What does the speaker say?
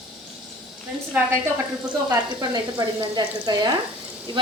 Friends, నాకైతే ఒక ట్రిప్కి ఒక అరటిపండు అయితే పడిందండి అరటికాయ.